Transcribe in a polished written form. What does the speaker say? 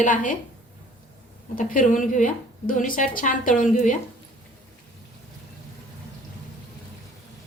आहे. आता फिरवून घेऊया, दोन्ही साईड छान तळून घेऊया.